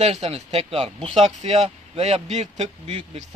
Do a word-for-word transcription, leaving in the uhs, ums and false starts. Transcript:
İsterseniz tekrar bu saksıya veya bir tık büyük bir